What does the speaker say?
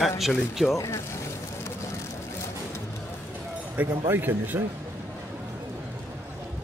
Actually got egg and bacon, you see.